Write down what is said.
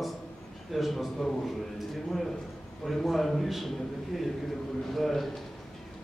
Теж насторожує. І ми приймаємо рішення таке, яке відповідає.